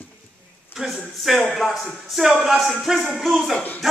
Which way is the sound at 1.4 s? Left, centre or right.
Centre.